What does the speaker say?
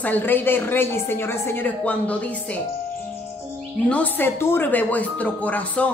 El Rey de Reyes y Señor de Señores, cuando dice: no se turbe vuestro corazón.